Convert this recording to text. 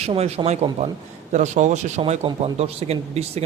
সময় সময় কম পান, যারা সহবাসের সময় কম পান, 10 সেকেন্ড 20 সেকেন্ড।